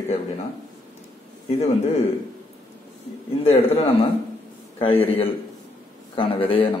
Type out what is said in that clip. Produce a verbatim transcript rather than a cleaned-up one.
அப்படின்னா இது வந்து இந்த இடத்துல நம்ம காய்கறிகளுக்கான விதையை நம்ம.